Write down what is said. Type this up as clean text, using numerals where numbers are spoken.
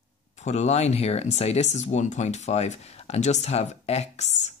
Put a line here and say this is 1.5 and just have x.